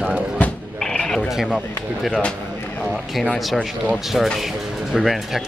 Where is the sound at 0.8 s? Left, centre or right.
Centre.